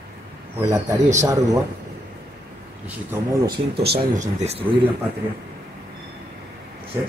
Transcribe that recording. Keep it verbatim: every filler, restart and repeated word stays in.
Pues la tarea es ardua y si tomó doscientos años en destruir la patria, ¿sí?